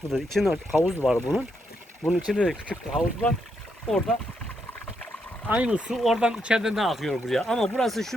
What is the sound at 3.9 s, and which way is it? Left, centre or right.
Speech, centre.